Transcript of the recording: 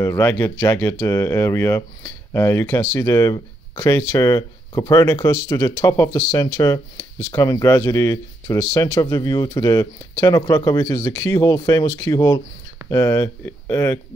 Ragged, jagged area. You can see the crater Copernicus to the top of the center is coming gradually to the center of the view. To the 10 o'clock of it is the keyhole, famous keyhole.